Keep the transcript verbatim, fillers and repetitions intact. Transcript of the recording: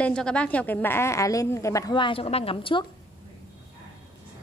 Lên cho các bác theo cái mã, à lên cái mặt hoa cho các bác ngắm trước.